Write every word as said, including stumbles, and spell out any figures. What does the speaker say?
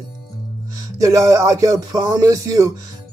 That I, I can promise you.